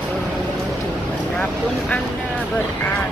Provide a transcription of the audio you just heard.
Dimanapun Anda berada.